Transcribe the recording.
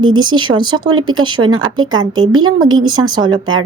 Didesisyon sa kwalipikasyon ng aplikante bilang maging isang solo parent.